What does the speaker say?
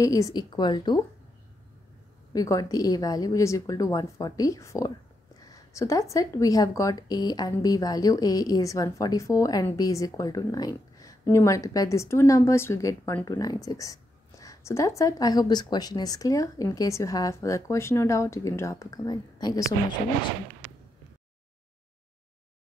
Is equal to, we got the A value, which is equal to 144. So that's it. We have got A and B value. A is 144 and B is equal to 9. When you multiply these two numbers, you'll get 1296. So that's it. I hope this question is clear. In case you have further question or doubt, you can drop a comment. Thank you so much for watching.